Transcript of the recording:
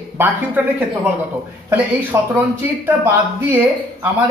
বাকি উঠানের ক্ষেত্রফল কত? তাহলে এই শতরঞ্চিটা বাদ দিয়ে আমার।